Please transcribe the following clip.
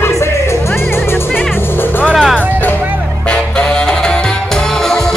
Ahora.